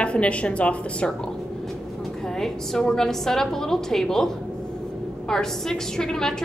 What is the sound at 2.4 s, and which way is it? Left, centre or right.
A woman's voice, centre.